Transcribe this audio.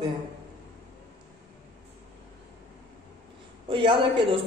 हैं। और याद रखिए दोस्तों।